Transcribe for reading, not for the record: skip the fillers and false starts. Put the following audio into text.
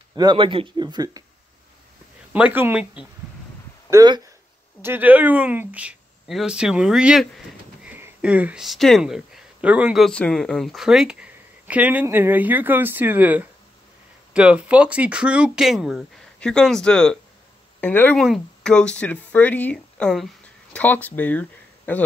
Not Michael Jeffrick. Michael Mickey. The other one goes to Maria Stendler. The other one goes to Craig Cannon, and right here goes to the Foxy Crew Gamer. Here comes the, and the other one goes to the Freddy Talks Bear. That's